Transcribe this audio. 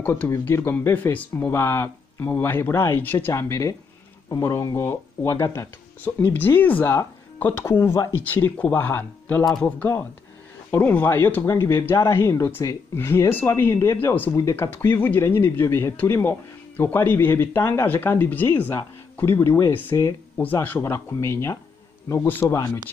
Uko tubibwirwa mu Baheburayo igice cya mbere umurongo wa 3. So, ni byiza ko twumva ikiri kuba hano, the love of God. Urumva iyo tuvuga ngo ibihe byarahindutse, ni Yesu wabihinduye byose. Ubu reka twivugire nyine ibyo bihe turimo, kuko ari ibihe bitangaje kandi byiza kuri buri wese uzashobora kumenya no gusobanukirwa.